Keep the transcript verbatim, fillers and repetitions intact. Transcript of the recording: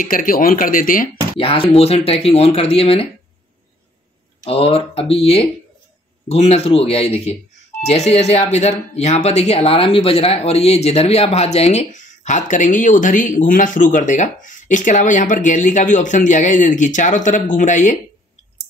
करके ऑन कर देते हैं। यहाँ से motion tracking on कर दिए मैंने और अभी ये घूमना शुरू हो गया। ये देखिए जैसे जैसे आप इधर यहाँ पर देखिए अलार्म भी बज रहा है और ये जिधर भी आप हाथ जाएंगे, हाथ करेंगे, ये उधर ही घूमना शुरू कर देगा। इसके अलावा यहाँ पर गैलरी का भी ऑप्शन दिया गया है। ये देखिए चारों तरफ घूम रहा है ये।